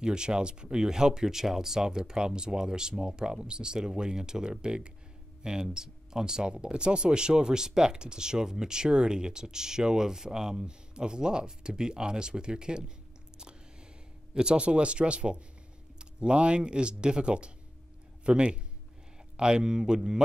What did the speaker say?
Help your child solve their problems while they're small problems instead of waiting until they're big and unsolvable. It's also a show of respect. It's a show of maturity. It's a show of love to be honest with your kid. It's also less stressful. Lying is difficult for me. I would much